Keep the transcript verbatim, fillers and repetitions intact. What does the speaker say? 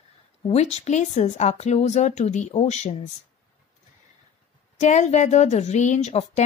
Which places are closer to the oceans? Tell whether the range of